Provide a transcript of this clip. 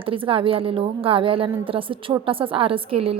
रात्रीच गावी आलेलो. गावी आल्यानंतर असं छोटासाच आरस केलेला.